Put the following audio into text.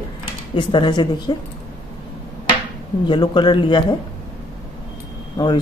इस तरह से देखिए येलो कलर लिया है और।